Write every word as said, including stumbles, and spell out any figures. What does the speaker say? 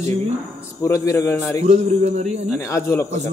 स्फुरद विरघळणारी, स्फुरद विरघळणारी आणि आणि आजोला प्रकार.